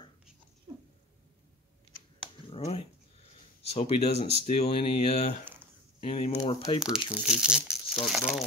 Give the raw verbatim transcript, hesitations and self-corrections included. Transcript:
All right. Let's hope he doesn't steal any uh, any more papers from people. Start brawling.